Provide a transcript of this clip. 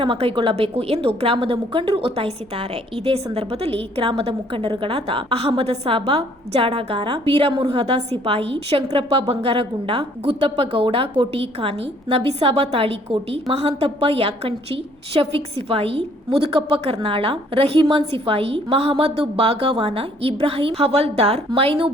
ಕ್ರಮ ಕೈಗೊಳ್ಳಬೇಕು ಎಂದು ಗ್ರಾಮದ ಮುಖಂಡರು ಒತ್ತಾಯಿಸಿದ್ದಾರೆ. ಇದೇ ಸಂದರ್ಭದಲ್ಲಿ ಗ್ರಾಮದ ಮುಖಂಡರುಗಳಾದ ಅಹಮದ ಸಾಬ ಜಾಡಗಾರ, ಪೀರಮುರ್ಹದ ಸಿಪಾಯಿ, ಶಂಕರಪ್ಪ ಬಂಗಾರಗುಂಡ, ಗುತ್ತಪ್ಪ ಗೌಡ ಕೋಟಿ ಖಾನಿ, ನಬಿಸಾಬ ತಾಳಿಕೋಟಿ, ಮಹಾಂತಪ್ಪ ಯಾಕಂಚಿ, ಶಫೀಕ್ ಸಿಪಾಯಿ, ಮುದುಕಪ್ಪ ಕರ್ನಾಳ, ರಹಿಮಾನ್ ಸಿಪಾಯಿ, ಮಹಮ್ಮದ್ ಬಾಗವಾನ, ಇಬ್ರಾಹಿಂ ಹವಲ್ದಾರ್, ಮೈನು.